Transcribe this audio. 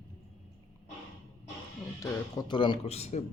এটা কত রান করছে?